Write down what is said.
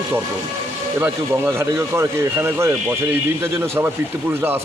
তর্পণ। এবার কেউ গঙ্গাঘাটে গিয়ে করে, কেউ এখানে করে। বছরে এই দিনটার জন্য সবাই পিতৃপুরুষরা।